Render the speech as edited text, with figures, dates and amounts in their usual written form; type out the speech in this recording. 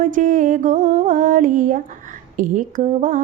જે ગોવાળિયા એક.